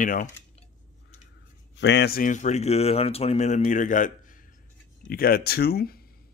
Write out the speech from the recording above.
You know, fan seems pretty good. 120 millimeter. You got two.